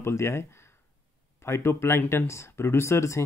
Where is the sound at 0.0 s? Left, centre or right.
Left.